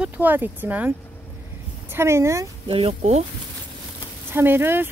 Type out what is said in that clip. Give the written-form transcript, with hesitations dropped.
초토화됐지만 참외는 열렸고 참외를.